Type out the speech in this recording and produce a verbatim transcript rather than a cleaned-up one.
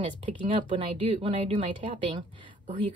Is picking up when I do when I do my tapping. Oh, you